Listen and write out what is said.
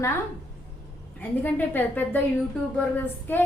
ఎందుకంటే పెద్ద పెద్ద యూట్యూబర్స్కే.